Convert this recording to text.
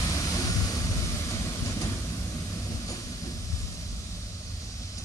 (no speech)